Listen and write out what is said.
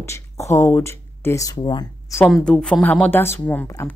called this one from her mother's womb. I'm